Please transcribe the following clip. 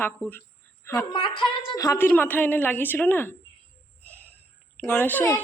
ঠাকুর হাতির মাথা এনে লাগিয়েছিল না গণেশের?